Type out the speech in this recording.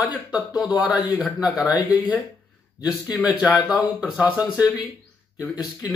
तत्वों द्वारा ये घटना कराई गई है, जिसकी मैं चाहता हूं प्रशासन से भी कि इसकी।